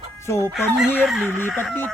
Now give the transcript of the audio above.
So from here, lilipat dito.